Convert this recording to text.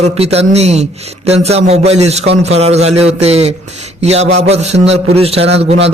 आरोपितांनी त्यांचा मोबाईल हिसकावून फरार झाले होते. याबाबत सिन्नर पोलीस ठाण्यात गुन्हा.